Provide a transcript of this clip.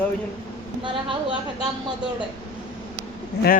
મારા હાહુ આખા ગામમાં દોડે. હે.